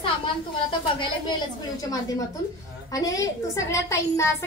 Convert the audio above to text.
सामान तुम्हाला आता बघायला मिळेलच व्हिडिओच्या माध्यमातून. आणि तो सगळ्या ताईंना.